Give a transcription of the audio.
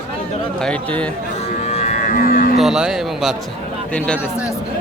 হাইটে, তলায় এবং বাচ্চা তিনটাতে।